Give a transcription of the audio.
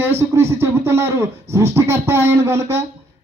యేసుక్రీస్తు చెబుతున్నారు, సృష్టికర్త ఆయన కనుక.